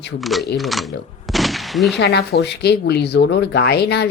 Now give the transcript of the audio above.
ছুটল এলোমেলো। নিশানা ফসকে গুলি জোরোর গায়ে না।